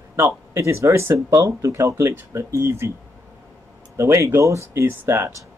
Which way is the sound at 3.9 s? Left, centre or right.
Right.